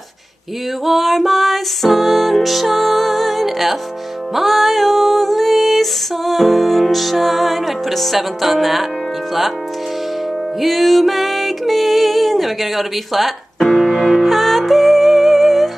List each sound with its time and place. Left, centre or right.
0.8 s music: centre
10.6 s music: centre